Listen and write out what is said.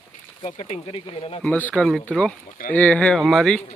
Cutting કરી કરીને. नमस्कार मित्रों, ये है हमारी।